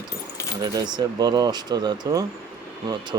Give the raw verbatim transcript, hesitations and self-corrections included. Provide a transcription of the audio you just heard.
আর এটা হচ্ছে বড় অষ্টধাতু।